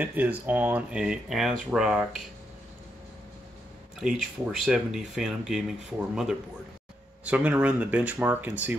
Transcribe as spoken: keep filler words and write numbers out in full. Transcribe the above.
It is on a ASRock H four seventy Phantom Gaming four motherboard. So I'm gonna run the benchmark and see